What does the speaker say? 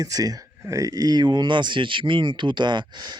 І у нас ячмінь тут.